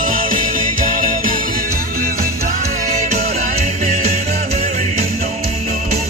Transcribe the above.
I really gotta do is live and die, but I'm in a hurry and don't know.